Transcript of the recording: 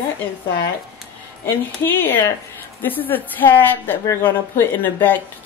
That inside. And here, this is a tab that we're going to put in the back.